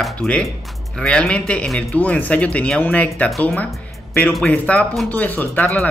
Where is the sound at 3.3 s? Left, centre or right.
Centre.